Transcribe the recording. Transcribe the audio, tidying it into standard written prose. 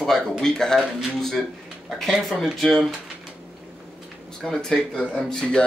For like a week, I haven't used it. I came from the gym. I was gonna take the MTX.